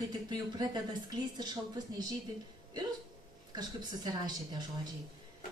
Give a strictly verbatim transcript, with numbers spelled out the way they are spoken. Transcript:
Kai tik jau pradeda sklysti, šalpusniai žydi ir kažkaip susirašė tie žodžiai.